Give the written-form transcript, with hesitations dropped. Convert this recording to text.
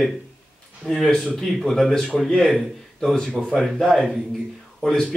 Di diverso tipo, dalle scogliere dove si può fare il diving o le spiagge.